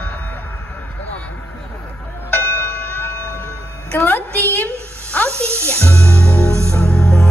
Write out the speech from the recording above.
Kelot Team Official.